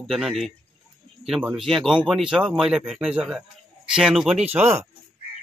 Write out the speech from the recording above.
पुग्दैन नि, किन भनेपछि यहाँ गाउँ पनि छ, मैला फ्याँक्ने जग्गा सानो पनि छ।